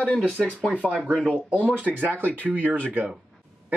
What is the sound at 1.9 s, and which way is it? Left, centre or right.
Speech, right.